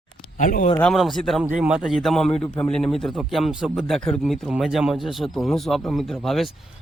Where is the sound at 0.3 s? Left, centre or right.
Left.